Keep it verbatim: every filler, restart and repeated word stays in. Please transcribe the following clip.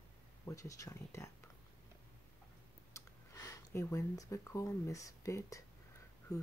which is Johnny Depp. A whimsical misfit who